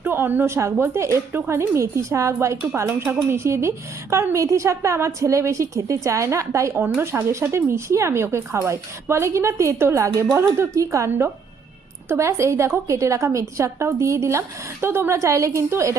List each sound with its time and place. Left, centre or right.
0.0 s a woman's voice: right